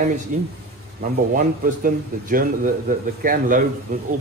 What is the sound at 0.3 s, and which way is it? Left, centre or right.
A man's voice, right.